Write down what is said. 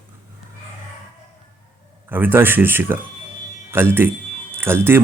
కవితా శీర్షిక కల్తీ. కల్తీ.